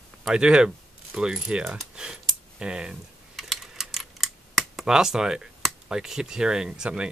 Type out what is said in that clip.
I do have blue hair, and last night I kept hearing something.